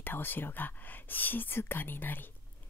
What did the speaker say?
たお城が静かになり。